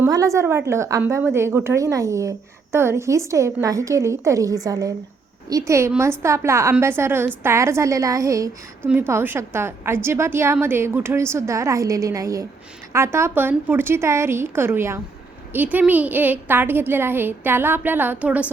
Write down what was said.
तुम्हाला जर वाटलं आंब्यामध्ये गुठळी नाही आहे तर ही स्टेप नाही केली तरीही चालेल. इथे मस्त आपला आंब्याचा रस तयार झालेला आहे. तुम्ही पाहू शकता अजिबात यामध्ये गुठळीसुद्धा राहिलेली नाही आहे. आता आपण पुढची तयारी करूया. इथे मी एक ताट घेतलेलं आहे, त्याला आपल्याला थोडंसं.